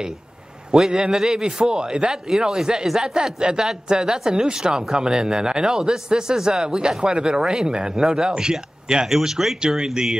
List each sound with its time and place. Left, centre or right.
0.7 s a man's voice: centre
9.6 s a man's voice: centre